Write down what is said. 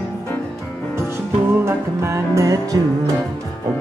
Push and pull like a magnet do.